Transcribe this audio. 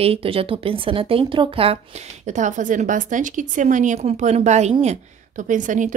Eu já tô pensando até em trocar. Eu tava fazendo bastante kit semaninha com pano bainha. Tô pensando em